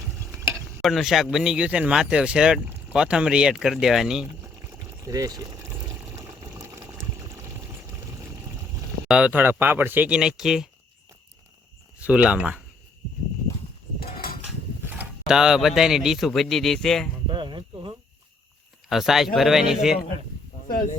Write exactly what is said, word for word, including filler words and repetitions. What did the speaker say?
પાપડનું શાક બની ગયું છે ને માથે શર્ટ કોથમરી એડ કરી દેવાની રહેશે. હવે થોડા પાપડ શેકી નાખીએ ચૂલામાં. તો હવે બધાની ડીશું ભરી દીધી છે. હવે સાસ ભરવાની છે.